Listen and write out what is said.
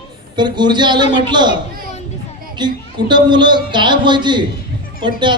तर गुरुजी आले म्हटलं की कुठं मुलं गायब व्हायची, पण ते.